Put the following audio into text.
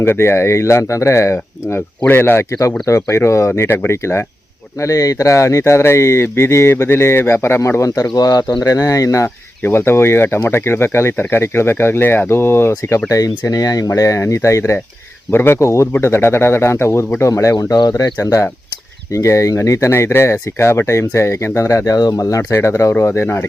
ಗದ್ದೆ ಇಲ್ಲ ಅಂತಂದರೆ ಕೂಳೆ ಎಲ್ಲ ಕಿತ್ತೋಗ್ಬಿಡ್ತವೆ, ಪೈರು ನೀಟಾಗಿ ಬರೀಕಿಲ್ಲ. ಒಟ್ಟಿನಲ್ಲಿ ಈ ಥರ ಅನೀತಾದರೆ ಈ ಬೀದಿ ಬದಿಲಿ ವ್ಯಾಪಾರ ಮಾಡುವಂಥವ್ರಿಗೂ ತೊಂದರೆನೇ. ಇನ್ನು ಈ ಹೊಲ್ತವು ಈಗ ಟೊಮೊಟೊ ಕೀಳ್ಬೇಕಾಗಲಿ, ತರಕಾರಿ ಕೀಳ್ಬೇಕಾಗಲಿ, ಅದು ಸಿಕ್ಕಾಪಟ್ಟೆ ಹಿಂಸೆನೇ. ಹಿಂಗೆ ಮಳೆ ಅನೀತಾ ಇದ್ದರೆ ಬರಬೇಕು, ಊದ್ಬಿಟ್ಟು ದಡ ದಡ ದಡ ಅಂತ ಊದ್ಬಿಟ್ಟು ಮಳೆ ಹೊಂಟೋದ್ರೆ ಚಂದ. ಹಿಂಗೆ ಹಿಂಗೆ ಅನೀತಾನೆ ಇದ್ದರೆ ಸಿಕ್ಕಾಪಟ್ಟೆ ಹಿಂಸೆ. ಯಾಕೆಂತಂದರೆ ಅದ್ಯಾವುದೋ ಮಲೆನಾಡು ಸೈಡ್ ಆದ್ರೆ ಅವರು ಅದೇನೋ ಅಡಿಕೆ.